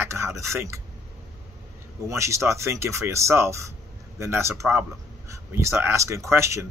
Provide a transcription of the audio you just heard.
On how to think. But once you start thinking for yourself, then that's a problem. When you start asking questions,